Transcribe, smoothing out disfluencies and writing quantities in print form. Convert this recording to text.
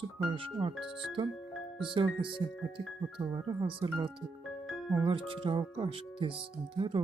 Barış Arduç'tan güzel ve sempatik fotoları hazırladık. Onlar Kiralık Aşk dizisinde rol